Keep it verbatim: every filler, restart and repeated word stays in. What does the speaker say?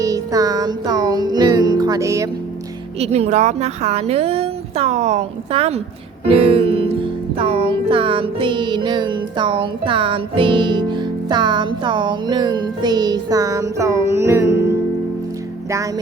สาม สอง หนึ่ง คอร์ด F อีกหนึ่งรอบนะคะ หนึ่ง สอง สาม หนึ่ง สอง สาม สี่ หนึ่ง สอง สาม สี่ สาม สอง หนึ่ง สี่ สาม สอง หนึ่ง ได้ไหม